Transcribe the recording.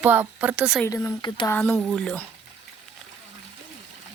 അപ്പോൾ അപ്പുറത്തെ സൈഡ് നമുക്ക് താന്നു പോകുമല്ലോ.